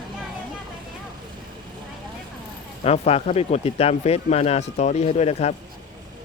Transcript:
เอาฝากเข้าไปกดติดตามเฟซมานาสตอรี่ให้ด้วยนะครับ